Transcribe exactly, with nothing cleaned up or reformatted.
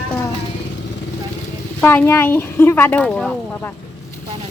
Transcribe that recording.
ปลาใหญ่ ปลาโดปลา